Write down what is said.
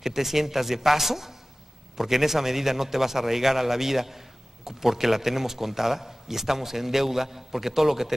Que te sientas de paso, porque en esa medida no te vas a arraigar a la vida, porque la tenemos contada y estamos en deuda, porque todo lo que